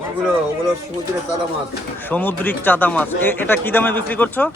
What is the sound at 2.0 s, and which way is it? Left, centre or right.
Speech, centre.